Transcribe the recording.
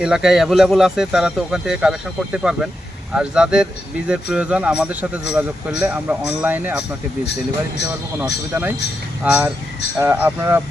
এলাকায় অ্যাভেলেবল আছে তারা তো ওখান থেকে কালেকশন করতে পারবেন। আর যাদের বীজের প্রয়োজন আমাদের সাথে যোগাযোগ করলে আমরা অনলাইনে আপনাকে বীজ ডেলিভারি দিতে পারবো, কোনো অসুবিধা নাই। আর আপনারা